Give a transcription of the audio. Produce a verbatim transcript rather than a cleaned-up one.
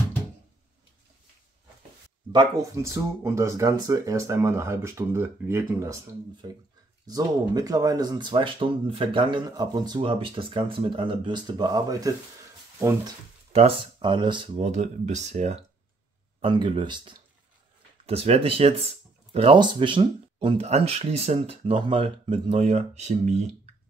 Backofen zu und das Ganze erst einmal eine halbe Stunde wirken lassen. So, mittlerweile sind zwei Stunden vergangen. Ab und zu habe ich das Ganze mit einer Bürste bearbeitet und das alles wurde bisher angelöst. Das werde ich jetzt rauswischen und anschließend nochmal mit neuer Chemie.